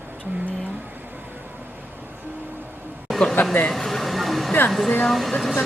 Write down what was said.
좋네요. 맞네. 뼈 안 드세요? 뼈 좀.